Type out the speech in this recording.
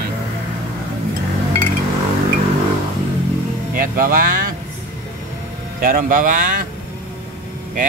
Lihat bawah, jarum bawah. Oke.